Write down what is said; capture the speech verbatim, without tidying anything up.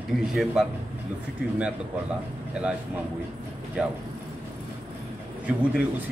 Dirigée par le futur maire de Kolda, El Hadj Mame Boye Diao. Je voudrais aussi.